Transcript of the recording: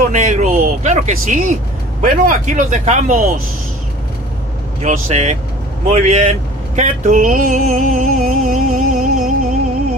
Negro. Claro que sí. Bueno, aquí los dejamos. Yo sé muy bien que tú.